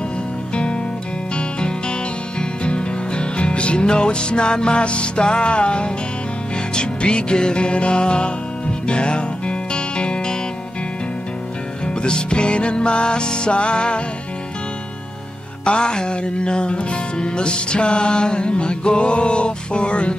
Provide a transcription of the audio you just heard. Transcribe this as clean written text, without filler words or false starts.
'Cause you know it's not my style to be giving up now. But this pain in my side, I had enough, and this time I go for it.